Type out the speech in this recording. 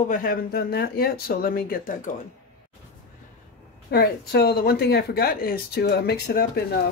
I haven't done that yet, so let me get that going. All right, so the one thing I forgot is to mix it up in a